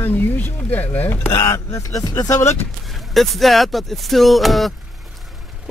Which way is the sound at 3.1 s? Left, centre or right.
Centre.